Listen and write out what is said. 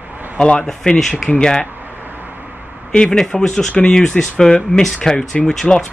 I like the finish I can get. Even if I was just going to use this for mist coating, which a lot of